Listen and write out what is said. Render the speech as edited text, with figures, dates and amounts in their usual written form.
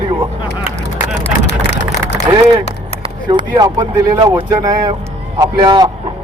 हे शेवटी आपण दिलेलं वचन आहे आपल्या.